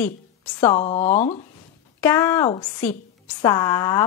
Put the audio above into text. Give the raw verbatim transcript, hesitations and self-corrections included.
สิบสอง เก้าสิบสาม